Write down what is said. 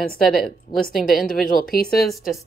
Instead of listing the individual pieces, just